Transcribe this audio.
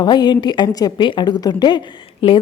ఏంటి అని చెప్పి అడుగుతుంటే, లేదు.